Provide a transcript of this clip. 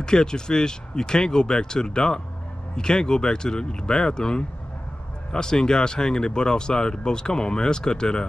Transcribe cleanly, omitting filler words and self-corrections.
Catch a fish, you can't go back to the dock. You can't go back to the bathroom. I seen guys hanging their butt offside of the boats. Come on, man, let's cut that out.